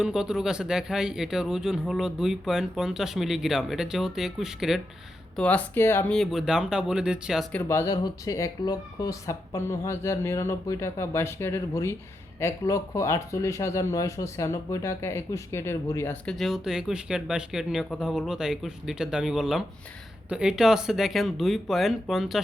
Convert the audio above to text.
কতটুকু আছে দেখাই। এটার ওজন হলো 2.50 মিলিগ্রাম। এটা যেহেতু 21 ক্যারেট, তো আজকে আমি দামটা বলে দিচ্ছি। আজকের বাজার হচ্ছে 1,56,099 টাকা 22 ক্যারেটের ভরি, 1,48,996 টাকা 21 ক্যারেটের ভরি। আজকে যেহেতু 21 ক্যারেট 22 ক্যারেট নিয়ে কথা বলবো, তাই 21 দুইটার দামই বললাম। তো এটা হচ্ছে দেখেন 2.50।